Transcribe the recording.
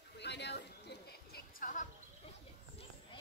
I know. TikTok.